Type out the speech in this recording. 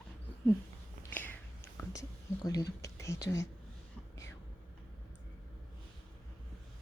그지? 이걸 이렇게 대줘야.